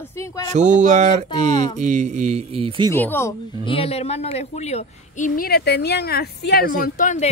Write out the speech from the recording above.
Sugar y Figo. Figo. Y el hermano de Julio. Y mire, tenían así el montón de...